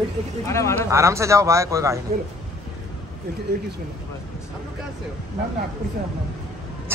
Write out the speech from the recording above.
आराम से जाओ भाई, कोई गाड़ी नहीं। एक ही सुनो। हम लोग कहाँ से हो? मैम नागपुर से हम लोग।